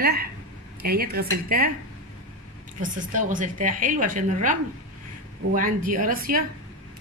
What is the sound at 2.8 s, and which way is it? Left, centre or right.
Speech, right.